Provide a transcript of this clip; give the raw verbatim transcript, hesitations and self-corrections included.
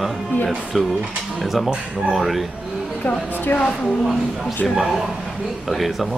Yes. Have two. And some more? No more already. Got still have one. Same one. Okay, some more.